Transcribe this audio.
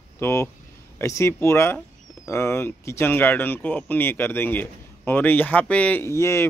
तो ऐसी पूरा किचन गार्डन को अपन ये कर देंगे। और यहाँ पे ये।